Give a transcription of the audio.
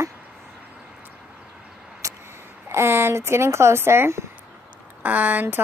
And it's getting closer until